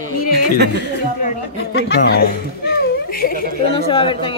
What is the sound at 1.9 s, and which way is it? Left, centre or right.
A child's voice, left.